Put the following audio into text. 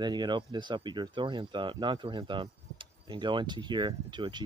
Then you're going to open this up with your Thorhand thumb, non-Thorhand thumb, and go into here into a G